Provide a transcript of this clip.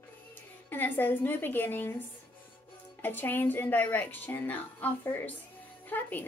And it says, new beginnings, a change in direction that offers happiness.